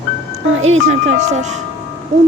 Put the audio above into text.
Ha, evet arkadaşlar.